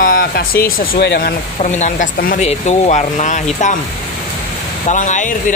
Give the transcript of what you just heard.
Kasih sesuai dengan permintaan customer, yaitu warna hitam. Talang air tidak.